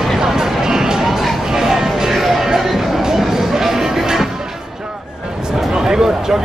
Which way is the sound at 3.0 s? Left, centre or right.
Centre.